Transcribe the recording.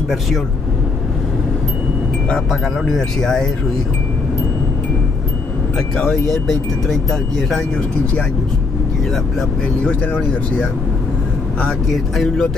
Inversión para pagar la universidad de su hijo. Al cabo de 10, 20, 30, 10 años, 15 años, que el hijo está en la universidad. Aquí hay un lote.